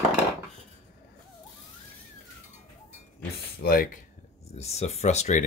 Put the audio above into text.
If like, it's so frustrating.